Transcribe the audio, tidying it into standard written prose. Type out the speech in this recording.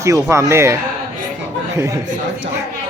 คิ้วพร้อมเด้